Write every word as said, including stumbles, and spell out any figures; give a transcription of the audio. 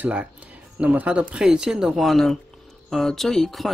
来。那么它的配件的话呢，呃，这一块。